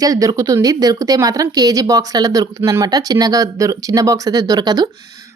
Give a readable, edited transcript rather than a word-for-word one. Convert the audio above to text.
దొరుకుతుంది. దొరికితే మాత్రం కేజీ బాక్స్లలో దొరుకుతుంది అనమాట. చిన్న బాక్స్ అయితే దొరకదు.